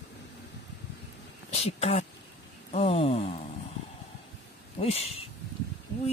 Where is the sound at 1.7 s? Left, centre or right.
Left.